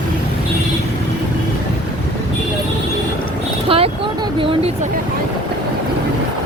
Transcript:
High court आहे भिवंडीचं हे high court.